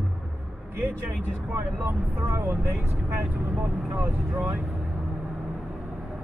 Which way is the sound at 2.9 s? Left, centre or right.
Centre.